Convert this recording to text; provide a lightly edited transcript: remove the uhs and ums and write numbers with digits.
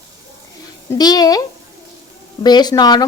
দিয়ে বেশ নরম।